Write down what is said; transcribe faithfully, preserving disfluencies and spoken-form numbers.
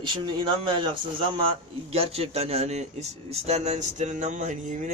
Şimdi inanmayacaksınız ama gerçekten yani is- isterden ister inanmayın, yemin.